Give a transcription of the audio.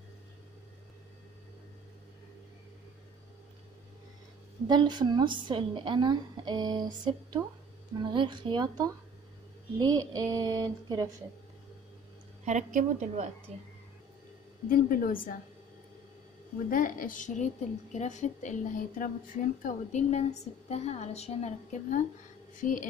ده اللي في النص اللي أنا سبته من غير خياطة للكرافت، هركبه دلوقتي. دي البلوزة، وده الشريط الكرافت اللي هيتربط فيونكة، ودي اللي أنا سبتها علشان اركبها في.